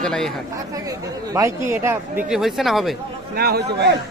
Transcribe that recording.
জেলা এই হাট। ভাই, কি এটা বিক্রি হয়েছে না হবে? না, হয়েছে ভাই।